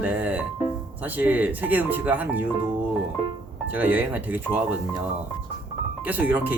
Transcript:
네, 사실 세계 음식을 한 이유도 제가 여행을 되게 좋아하거든요. 계속 이렇게.